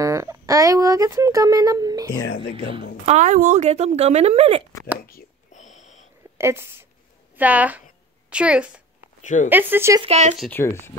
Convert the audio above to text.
I will get some gum in a minute. Yeah, the gum. I will get some gum in a minute. Thank you. It's the truth. Truth. It's the truth, guys. It's the truth.